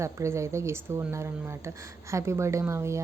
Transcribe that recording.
Surprise అయితే ఇస్తూ ఉన్నారనమాట. హ్యాపీ బర్త్డే మావయ్య.